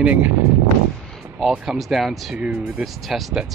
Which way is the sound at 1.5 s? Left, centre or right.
Centre.